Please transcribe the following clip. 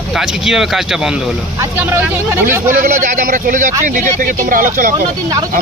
তো আজকে কিভাবে কাজটা বন্ধ হলো? আজকে আমরা ওই যে ওইখানে পুলিশ বলে গেল যে আজ আমরা চলে যাচ্ছি, নিজে থেকে তোমরা আলোচনা করো। অন্যদিন আলোচনা।